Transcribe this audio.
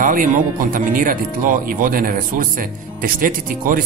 Kemikalije mogu kontaminirati tlo i vodene resurse te štetiti korisnim.